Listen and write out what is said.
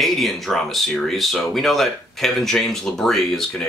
Canadian drama series, so we know that Kevin James Labrie is Canadian.